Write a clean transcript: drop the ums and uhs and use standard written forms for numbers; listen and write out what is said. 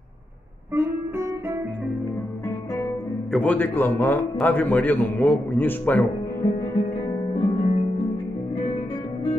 Eu vou declamar Ave Maria no Morro em espanhol.